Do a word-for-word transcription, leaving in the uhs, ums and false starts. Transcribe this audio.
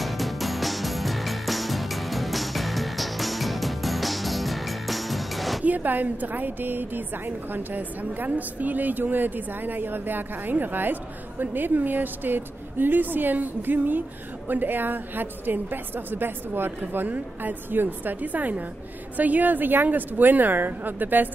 Hier beim drei D Design Contest haben ganz viele junge Designer ihre Werke eingereicht und neben mir steht Lucien Gumy und er hat den Best of the Best Award gewonnen als jüngster Designer. So you're the youngest winner of the Best